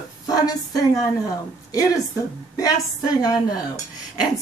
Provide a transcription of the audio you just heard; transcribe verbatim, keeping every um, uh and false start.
Funnest thing I know. It is the best thing I know. And